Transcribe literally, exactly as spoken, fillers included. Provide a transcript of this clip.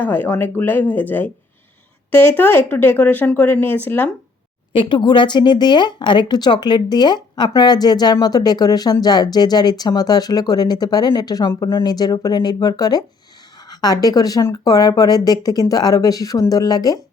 হয়, অনেকগুলাই হয়ে যায়। তো এই তো একটু ডেকোরেশন করে নিয়েছিলাম, একটু গুঁড়া চিনি দিয়ে আর একটু চকলেট দিয়ে। আপনারা যে যার মতো ডেকোরেশন যার যে যার ইচ্ছা মতো আসলে করে নিতে পারেন, এটা সম্পূর্ণ নিজের উপরে নির্ভর করে। আর ডেকোরেশন করার পরে দেখতে কিন্তু আরও বেশি সুন্দর লাগে।